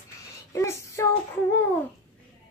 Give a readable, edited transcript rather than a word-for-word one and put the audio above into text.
And it's so cool.